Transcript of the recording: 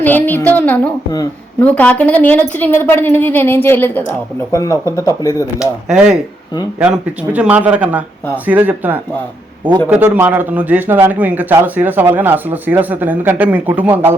నేను నీతో ఉన్నాను, నువ్వు కాకుండా నేను వచ్చి నీ మీద పడి నిన్ను నేనేం చేయలేదు కదా. కొంత తప్పు లేదు కదా ఇలా. ఏయ్, ఏమన్నా పిచ్చి పిచ్చి మాట్లాడకన్నా, సీరియస్ చెప్తున్నా, ఓపికతోటి మాట్లాడుతున్నా. నువ్వు చేసిన దానికి మేము ఇంకా చాలా సీరియస్ అవ్వాలి, కానీ అసలు సీరియస్ అవుతుంది ఎందుకంటే మీ కుటుంబం.